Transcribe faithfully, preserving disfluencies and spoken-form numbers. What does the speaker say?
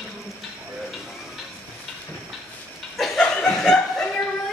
When you're really